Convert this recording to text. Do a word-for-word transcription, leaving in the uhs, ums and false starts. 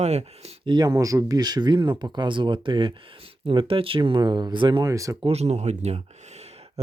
І я можу більш вільно показувати те, чим е, займаюся кожного дня.